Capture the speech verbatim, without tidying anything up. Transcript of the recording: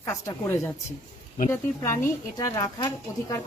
কাজটা করে যাচ্ছি। জাতির প্রাণী এটা রাখার অধিকার।